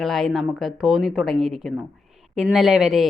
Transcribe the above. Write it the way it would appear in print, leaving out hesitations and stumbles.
നമുക്ക് തോന്നിത്തുടങ്ങിയിരിക്കുന്നു. ഇന്നലെ വരെ.